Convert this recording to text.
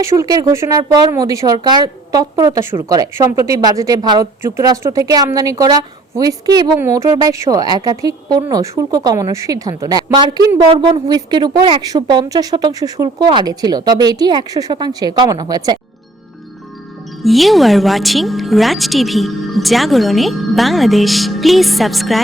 শুল্কের ঘোষণার পর মোদী সরকার তৎপরতা শুরু করে। সম্প্রতি বাজেটে ভারত যুক্তরাষ্ট্র থেকে আমদানি করা হুইস্কি এবং মোটর বাইক সহ একাধিক পণ্য শুল্ক কমানোর সিদ্ধান্ত নেয়। মার্কিন বরবন হুইস্কির উপর 150% শুল্ক আগে ছিল, তবে এটি 100 শতাংশে কমানো হয়েছে। You are watching Raj TV, Jagorone, Bangladesh. Please subscribe.